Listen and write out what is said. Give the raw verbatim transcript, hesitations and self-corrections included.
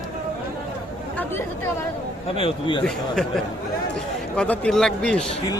আর দুই হাজার টাকা বাড়া দেবো। হবে দুই হাজার টাকা। কত? তিন লাখ বিশ। তিন।